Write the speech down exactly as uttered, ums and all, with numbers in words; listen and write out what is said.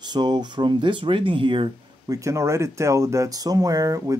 So from this reading here, we can already tell that somewhere